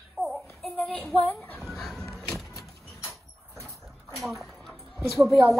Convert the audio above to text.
Up, and then it went. Come on. This will be our